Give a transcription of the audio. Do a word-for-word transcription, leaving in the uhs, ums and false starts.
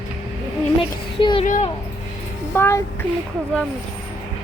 Yemek istiyorum. Bike'ımı kullanmak istiyorum.